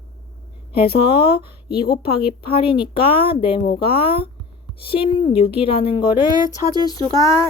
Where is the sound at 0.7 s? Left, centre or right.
Centre.